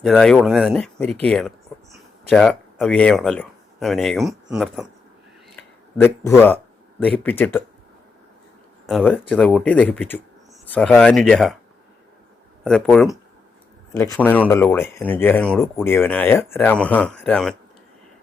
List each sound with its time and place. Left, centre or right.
0.0 s speech: centre
8.9 s speech: centre
12.6 s speech: centre